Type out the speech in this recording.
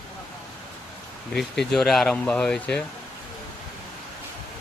বৃষ্টি জোরে আরম্ভ হয়েছে।